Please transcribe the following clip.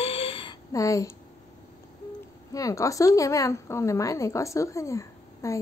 Đây. Có xước nha mấy anh, con này máy này có xước hết nha. Đây.